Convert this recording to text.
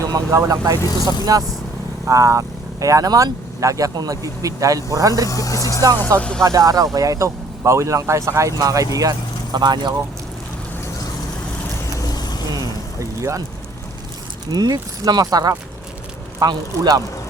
Manggawa lang tayo dito sa Pinas. Kaya naman, lagi akong nagtitipid dahil 456 lang ang sahod ko kada araw. Kaya ito, bawil lang tayo sa kain mga kaibigan. Samahan niyo ako. Ayan. Next na masarap pang ulam.